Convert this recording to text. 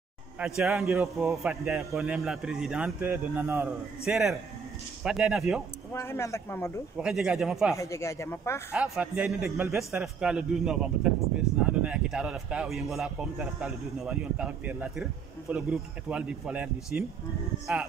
Aca ngiro fo Fatou Ndiaye a konem, la présidente de Nanor Sereer. Fatou Ndiaye, na fi'o? Waxey meen rek, Mamadou. Waxey jega jam a paax? Maxey jega jam a paax. A Fatou Ndiaye, nu ndegmal bes te ref ka le 12 novembre, te ref bes na andoona yee a guitare o ref ka o yengola koom, te ref ka le 12 novembre yoon ka fo Pierre Latir fo le groupe Étoile du Polaire du Sine. A.